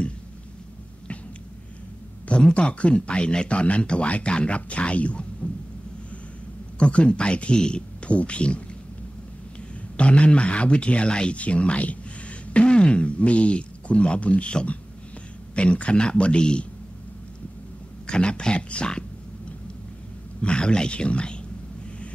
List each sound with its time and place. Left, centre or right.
2.2 s speech: left
5.4 s a sound: left
6.8 s speech: left
9.9 s speech: left
18.0 s speech: centre
20.4 s speech: centre